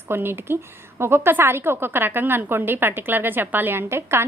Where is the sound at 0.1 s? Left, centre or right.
Right.